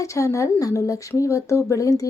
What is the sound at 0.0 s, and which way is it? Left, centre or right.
A woman's voice, left.